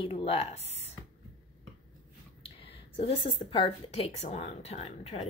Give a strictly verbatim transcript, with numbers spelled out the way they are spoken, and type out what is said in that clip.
Less. So this is the part that takes a long time. Try to